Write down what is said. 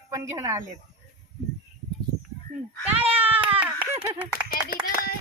पण घेऊन आले.